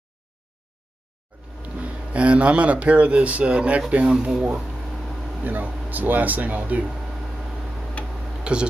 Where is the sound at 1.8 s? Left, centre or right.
Right.